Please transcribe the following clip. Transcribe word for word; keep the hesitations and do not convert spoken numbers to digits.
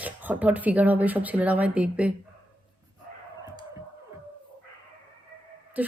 Hot hot figure হবে, সব ছেলেরা আমায় দেখবে। তো।